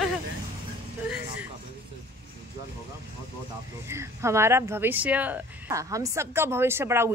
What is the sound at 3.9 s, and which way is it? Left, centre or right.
A woman's voice, centre.